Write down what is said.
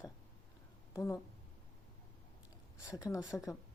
Bunu sakın ha sakın.